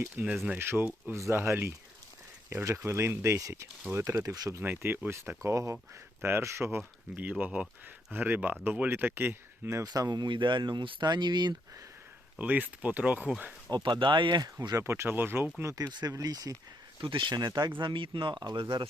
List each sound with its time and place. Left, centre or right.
0.2 s speech: right
4.6 s speech: right
9.8 s speech: right
10.2 s speech: right
12.4 s speech: right
13.7 s speech: right
14.4 s speech: right
14.8 s speech: right
15.9 s speech: right
16.1 s speech: right
17.0 s speech: right
17.7 s speech: right